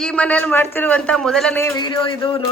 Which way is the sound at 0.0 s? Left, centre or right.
Centre.